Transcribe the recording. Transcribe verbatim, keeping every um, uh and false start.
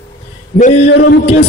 내일 여러분께서.